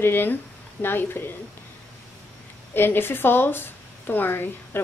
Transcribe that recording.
Put it in. Now you put it in. And if it falls, don't worry. I don't.